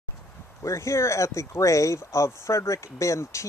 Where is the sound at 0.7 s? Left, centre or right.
Left.